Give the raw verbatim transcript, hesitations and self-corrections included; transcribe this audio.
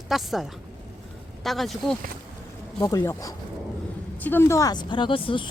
땄어요. 따가지고 먹으려고. 지금도 아스파라거스.